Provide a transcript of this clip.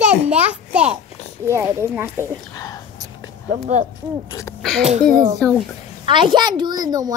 Nasty. Yeah, it is nasty. But this is so good. I can't do this no more.